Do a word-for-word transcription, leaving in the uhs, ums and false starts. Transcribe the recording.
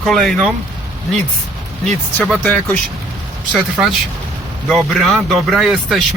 Kolejną. Nic, nic, trzeba to jakoś przetrwać. Dobra, dobra, jesteśmy.